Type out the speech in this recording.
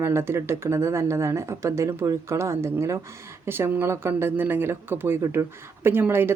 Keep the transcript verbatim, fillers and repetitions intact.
വെള്ളത്തിലിട്ടിരിക്കുന്നത് നല്ലതാണ്. അപ്പോൾ എന്തെങ്കിലും പുഴുക്കളോ എന്തെങ്കിലും വിഷമങ്ങളൊക്കെ ഉണ്ടെന്നുണ്ടെങ്കിലൊക്കെ പോയി കിട്ടും. അപ്പം നമ്മളതിന്റെ.